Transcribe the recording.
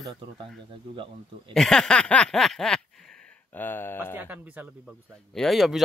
Sudah terutang jasa juga untuk pasti akan bisa lebih bagus lagi. Ya iya bisa.